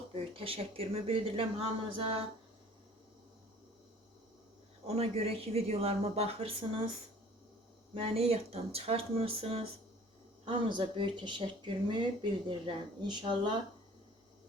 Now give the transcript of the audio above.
Böyük təşəkkürümü bildirirəm hamınıza. Ona görə ki, videolarıma baxırsınız, məni yaddan çıxartmırsınız. Hamınıza böyük təşəkkürümü bildirirəm. İnşallah.